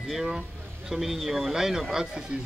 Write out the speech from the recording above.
0. So meaning your line of axis is